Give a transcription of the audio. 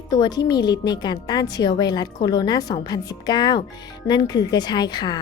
ตัวที่มีฤทธิ์ในการต้านเชื้อไวรัสโคโรนา 2019 นั่นคือกระชายขาว